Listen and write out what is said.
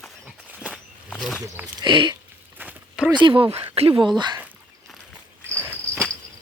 Прозівав, клювало.